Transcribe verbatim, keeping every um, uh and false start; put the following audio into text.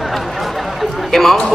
Cái món.